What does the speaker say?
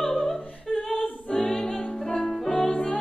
La sera altra cosa.